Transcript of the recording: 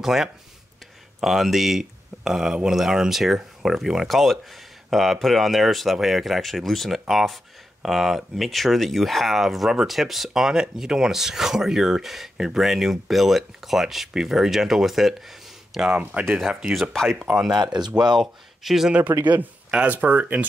Clamp on the one of the arms here, whatever you want to call it. Put it on there so that way I could actually loosen it off. Make sure that you have rubber tips on it. You don't want to score your brand new billet clutch. Be very gentle with it. I did have to use a pipe on that as well. She's in there pretty good. As per